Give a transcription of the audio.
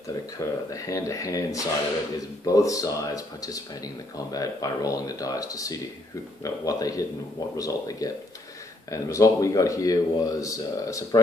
that occur. The hand-to-hand side of it is both sides participating in the combat by rolling the dice to see what they hit and what result they get. And the result we got here was a suppression.